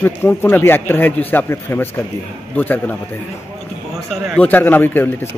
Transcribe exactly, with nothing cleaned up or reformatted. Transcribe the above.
इसमें कौन कौन अभी एक्टर है जिसे आपने फेमस कर दिया है? दो चार का नाम बताएं। तो बहुत सारे। दो चार का नाम भी लेटेस्ट।